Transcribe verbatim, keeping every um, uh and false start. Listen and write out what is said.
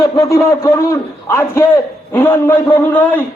প্রতিবাদ করুন। আজকে হিরণময় প্রভু নয়।